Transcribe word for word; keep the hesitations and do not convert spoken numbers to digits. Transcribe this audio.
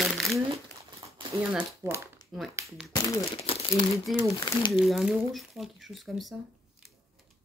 Deux et il y en a trois. Ouais, du coup, euh, et ils étaient au prix de un euro, je crois, quelque chose comme ça.